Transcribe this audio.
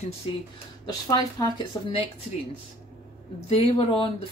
Can see there's 5 packets of nectarines. They were on the